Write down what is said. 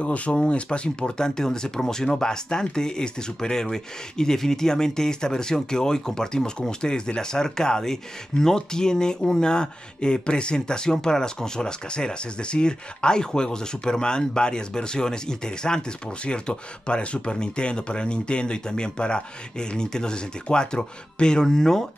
Son un espacio importante donde se promocionó bastante este superhéroe y definitivamente esta versión que hoy compartimos con ustedes de las arcade no tiene una presentación para las consolas caseras, es decir, hay juegos de Superman, varias versiones interesantes por cierto, para el Super Nintendo, para el Nintendo y también para el Nintendo 64, pero no